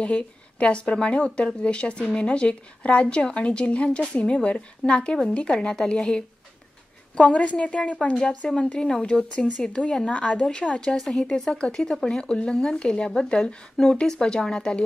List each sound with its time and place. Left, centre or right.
0.0 s speech: left
10.9 s speech: centre